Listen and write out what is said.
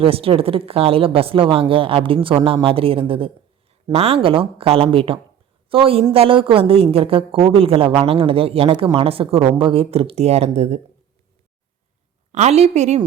Rest எடுத்துகிட்டு காலையில் பஸ்ஸில் வாங்க அப்படின்னு சொன்ன மாதிரி இருந்தது. நாங்களும் கிளம்பிட்டோம். ஸோ இந்த அளவுக்கு வந்து இங்கே இருக்க கோவில்களை வணங்கினது எனக்கு மனசுக்கு ரொம்பவே திருப்தியாக இருந்தது. அலிபிரி.